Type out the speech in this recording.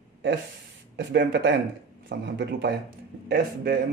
SBMPTN, sama hampir lupa ya. SBM.